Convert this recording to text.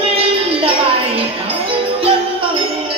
Đã bài ở bên.